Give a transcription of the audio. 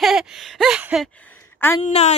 And now.